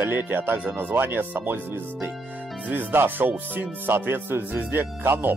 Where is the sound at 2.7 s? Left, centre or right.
Right.